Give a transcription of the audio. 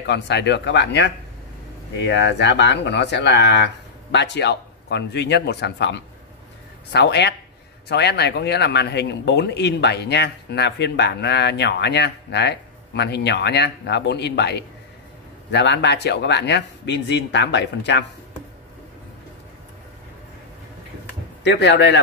Còn xài được các bạn nhé. Thì giá bán của nó sẽ là 3 triệu, còn duy nhất một sản phẩm. 6S. 6S này có nghĩa là màn hình 4 in 7 nha, là phiên bản nhỏ nha. Đấy, màn hình nhỏ nha, đó 4 in 7. Giá bán 3 triệu các bạn nhé. Pin zin 87%. Tiếp theo đây là